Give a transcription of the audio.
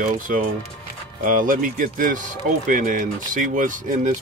So let me get this open and see what's in this.